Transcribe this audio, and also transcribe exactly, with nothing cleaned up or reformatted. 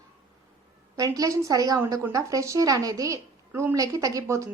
Ventilation సరిగా ఉండకుండా fresh air అనేది రూమ్లోకి తగ్గిపోతుంది.